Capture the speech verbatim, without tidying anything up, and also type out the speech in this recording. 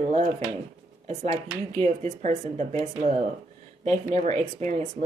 Loving. It's like you give this person the best love. They've never experienced love.